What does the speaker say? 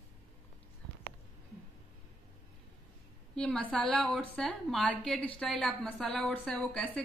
ये मसाला ओट्स है, market style आप मसाला ओट्स है वो कैसे